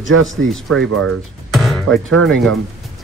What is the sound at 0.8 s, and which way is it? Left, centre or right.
Speech, right.